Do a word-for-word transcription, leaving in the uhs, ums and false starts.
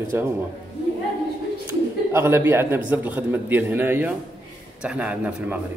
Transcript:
حتى هما أغلبية عندنا بزاف د الخدمات ديال هنايا، حتى حنا عندنا في المغرب.